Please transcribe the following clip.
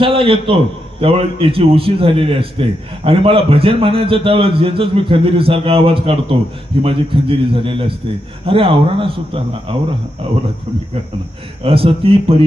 कशाला घेतो त्यावेळेस याची उशी झालेली असते आणि मला भजन म्हणायचं त्यावेळेस याचाच मी खंजिरीसारखा आवाज काढतो, ही माझी खंजिरी झालेली असते. अरे आवरा ना स्वतःला, आवरा आवरा, कमी करा ना. असती परी.